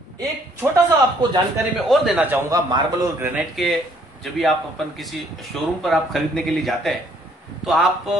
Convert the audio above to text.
एक छोटा सा आपको जानकारी मैं और देना चाहूंगा, मार्बल और ग्रेनाइट के जब भी आप अपन किसी शोरूम पर आप खरीदने के लिए जाते हैं तो आप